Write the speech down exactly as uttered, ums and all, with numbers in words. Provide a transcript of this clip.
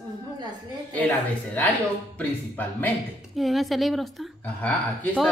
Las letras. El abecedario principalmente. Y en ese libro está. Ajá, aquí está.